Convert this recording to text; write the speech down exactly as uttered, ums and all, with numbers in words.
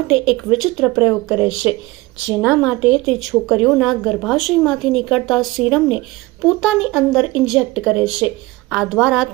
માટે એક વિચિત્ર પ્રયોગ કરે છે, જેના માટે તે છોકરીઓના ગર્ભાશયમાંથી નીકળતા સીરમને પોતાની અંદર ઇન્જેક્ટ કરે છે. આ દ્વારા.